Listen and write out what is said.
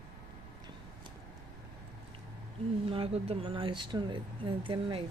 నాకు వద్దమ్మా, నాకు ఇష్టం లేదు, నేను తిన్నా.